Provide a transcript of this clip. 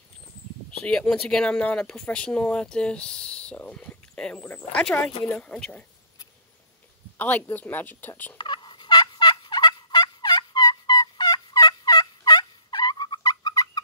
So yeah, once again, I'm not a professional at this, so, and whatever. I try, you know, I try. I like this magic touch.